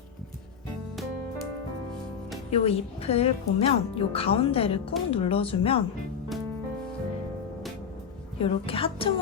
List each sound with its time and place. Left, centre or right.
2.5 s speech: left
8.4 s speech: centre